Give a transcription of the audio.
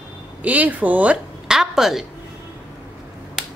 A for apple.